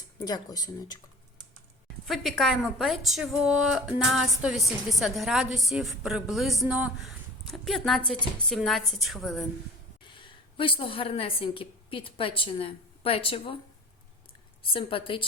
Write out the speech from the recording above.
Дякую, синочок. Випікаємо печиво на 180 градусів приблизно 15-17 хвилин. Вийшло гарнесеньке підпечене печиво, симпатичне.